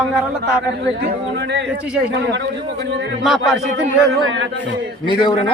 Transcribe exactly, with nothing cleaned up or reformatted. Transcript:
బంగారంలో తాకట్టు పెట్టి తెచ్చి చేసినాము. నా పరిస్థితి లేదు. మీది ఎవరైనా?